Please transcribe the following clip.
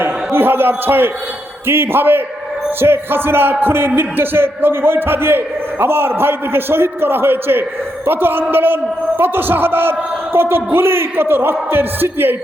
2006 কিভাবে শেখ হাসিনা খুনির নির্দেশে প্রগি বৈঠা দিয়ে আমার ভাইদেরকে শহীদ করা হয়েছে। কত আন্দোলন, কত শাহাদাত, কত গুলি, কত রক্তের স্মৃতি এই।